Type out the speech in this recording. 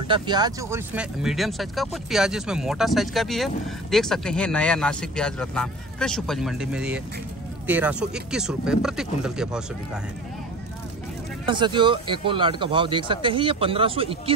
छोटा प्याज और इसमें मीडियम साइज का कुछ प्याज, इसमें मोटा साइज का भी है। देख सकते हैं नया नासिक प्याज रतलाम कृषि उपज मंडी में ये 1321 रुपये प्रति क्विंटल के भाव से बिका है। साथियों एक और लाट का भाव देख सकते हैं, ये 1521।